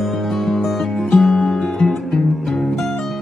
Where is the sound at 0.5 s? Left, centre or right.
Centre.